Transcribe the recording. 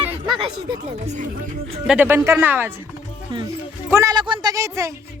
मगाशीच घेतलेलं. दादा, बंद कर ना आवाज. कोणाला कोणता घ्यायचंय?